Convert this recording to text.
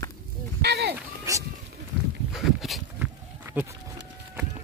Өт.